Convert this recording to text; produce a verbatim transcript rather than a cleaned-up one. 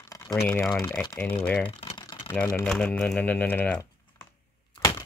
Bringing on anywhere. No, no, no, no, no, no, no, no, no, no.